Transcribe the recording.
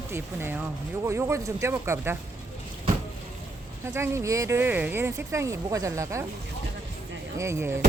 예쁘네요. 요거도 좀 떼볼까 보다. 사장님, 얘는 색상이 뭐가 잘 나가요? 예.